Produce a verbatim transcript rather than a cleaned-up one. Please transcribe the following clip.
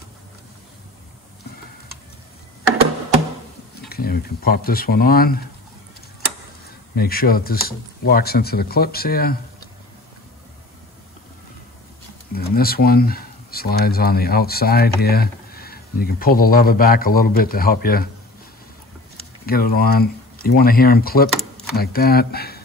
Okay, we can pop this one on. Make sure that this locks into the clips here. And then this one slides on the outside here. You can pull the lever back a little bit to help you get it on. You wanna hear them clip like that.